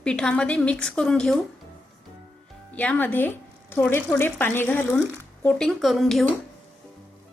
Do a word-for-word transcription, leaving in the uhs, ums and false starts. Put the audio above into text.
पिठामध्ये मिक्स करून घेऊ. यामध्ये थोडे थोडे पाणी घालून कोटिंग करून घेऊ.